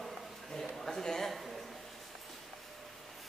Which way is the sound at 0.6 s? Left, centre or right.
Centre.